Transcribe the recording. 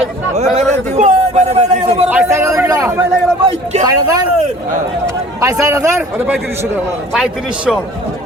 4000, 4000, 3500।